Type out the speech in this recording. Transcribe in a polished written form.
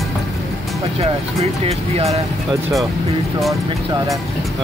अच्छा है, sweet taste भी आ रहा है। अच्छा। स्वीट और मिक्स आ रहा है।